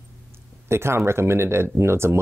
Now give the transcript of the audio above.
They kind of recommended that, you know, it's a